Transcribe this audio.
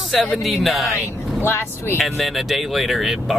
79 last week. And then a day later it